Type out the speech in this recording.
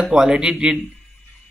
Quality did.